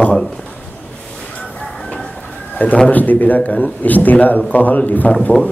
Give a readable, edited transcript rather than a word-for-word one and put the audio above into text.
Alkohol. Itu harus dibedakan istilah alkohol di parfum.